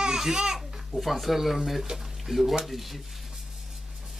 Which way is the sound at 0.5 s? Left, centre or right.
Centre.